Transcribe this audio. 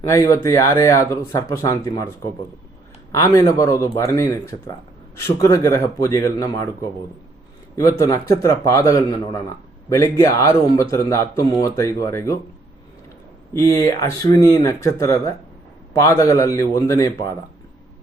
ಇವತ್ತು ಯಾರೇ ಆದರೂ ಸರ್ಪಶಾಂತಿ ಮಾಡಿಸ್ಕೋಬೋದು. ಆಮೇಲೆ ಬರೋದು ಭರಣಿ ನಕ್ಷತ್ರ. ಶುಕ್ರ ಗ್ರಹ ಪೂಜೆಗಳನ್ನ ಮಾಡ್ಕೋಬೋದು. ಇವತ್ತು ನಕ್ಷತ್ರ ಪಾದಗಳನ್ನ ನೋಡೋಣ. ಬೆಳಗ್ಗೆ 6:09ರಿಂದ 10:35ವರೆಗೂ ಈ ಅಶ್ವಿನಿ ನಕ್ಷತ್ರದ ಪಾದಗಳಲ್ಲಿ ಒಂದನೇ ಪಾದ.